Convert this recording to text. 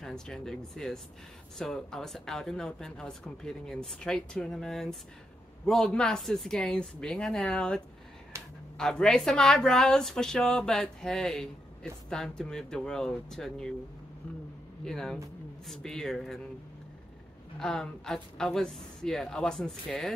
Transgender exists. So I was out and open. I was competing in straight tournaments, World Masters Games, being an out. I've raised some eyebrows for sure, but hey, it's time to move the world to a new sphere. And I wasn't scared.